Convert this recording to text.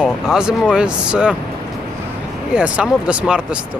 Azimo is, yeah, some of the smartest